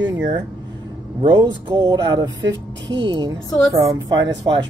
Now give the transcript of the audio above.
Jr. Rose gold out of 15 from Finest Flash.